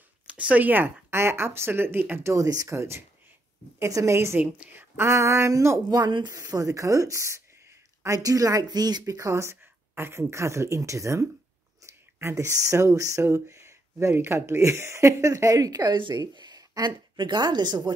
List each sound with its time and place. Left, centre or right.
0.3 s speech: centre
1.1 s speech: right
2.3 s speech: right
3.8 s speech: right
4.4 s speech: right
4.9 s speech: right
5.9 s speech: right
8.2 s speech: right
9.0 s speech: right